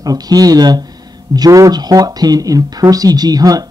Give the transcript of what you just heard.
Of Canada, George Houghton and Percy G. Hunt.